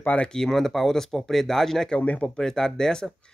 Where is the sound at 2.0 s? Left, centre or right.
Left.